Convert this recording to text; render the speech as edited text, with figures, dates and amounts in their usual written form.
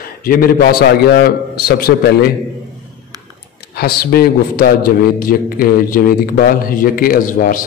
ये मेरे पास आ गया सबसे पहले हस्ब गुफ्ता जावेद इकबाल यके अज़वार।